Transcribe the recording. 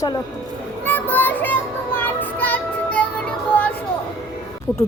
চলো। না, বসো, একটু মাছ টাছ দেখে বসো। পুটু।